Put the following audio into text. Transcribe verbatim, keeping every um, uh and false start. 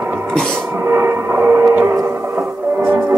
(no speech)